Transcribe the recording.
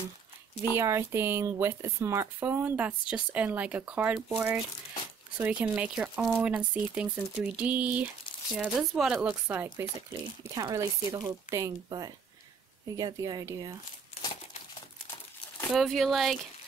VR thing with a smartphone that's just in like a cardboard, so you can make your own and see things in 3D. Yeah, this is what it looks like basically. You can't really see the whole thing, but you get the idea. So if you like